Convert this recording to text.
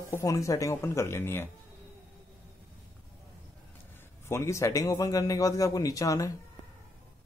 आपको फ़ोन की setting open कर लेनी है। फ़ोन की सेटिंग ओपन करने के बाद आपको नीचे आना है।